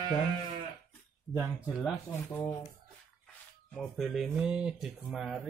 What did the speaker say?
Dan yang jelas untuk mobil ini digemari.